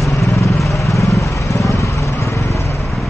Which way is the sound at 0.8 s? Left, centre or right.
Left.